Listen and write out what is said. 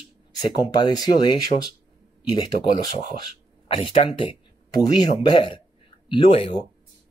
se compadeció de ellos y les tocó los ojos. Al instante pudieron ver. Luego